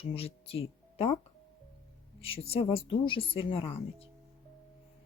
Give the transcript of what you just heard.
Житті так, що це вас дуже сильно ранить.